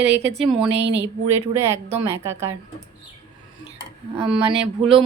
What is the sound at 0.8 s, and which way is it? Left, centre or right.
Speech, right.